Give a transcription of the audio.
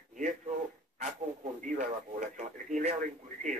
Y eso ha confundido a la población. El quien le habla inclusive.